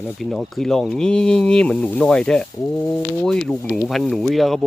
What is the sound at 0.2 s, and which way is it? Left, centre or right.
Speech, centre.